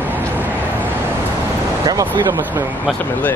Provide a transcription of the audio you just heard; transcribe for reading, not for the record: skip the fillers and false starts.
Grandma Frida must have been lit.